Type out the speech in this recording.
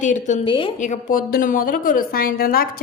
తీరుతుంది. ఇక పొద్దున మొదలు సాయంత్రం దాకా.